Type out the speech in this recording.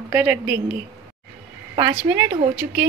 कर रख देंगे। 5 मिनट हो चुके।